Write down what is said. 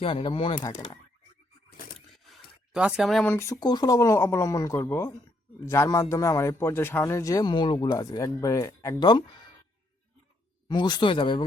কি হয় না, এটা মনে থাকে না। তো আজকে আমরা এমন কিছু কৌশল অবলম্বন করব যার মাধ্যমে আমার এই পর্যায় সারণীর যে মৌলগুলো আছে একবারে একদম মুখস্থ হয়ে যাবে এবং।